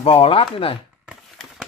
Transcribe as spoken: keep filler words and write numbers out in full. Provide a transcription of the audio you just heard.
Vò lát như này.